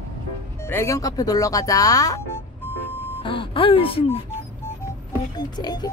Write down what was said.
애견 카페 놀러 가자. 아유, 신나. 애기.